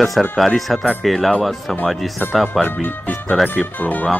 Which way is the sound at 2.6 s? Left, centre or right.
Left.